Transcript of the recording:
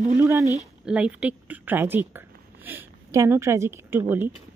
Blue রানীর লাইফটা একটু ট্র্যাজিক। কেন ট্র্যাজিক একটু বলি।